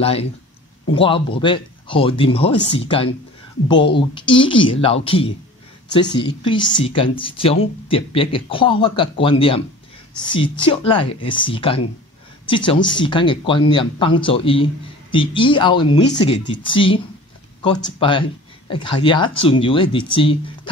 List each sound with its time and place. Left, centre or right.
0.0 s speech: centre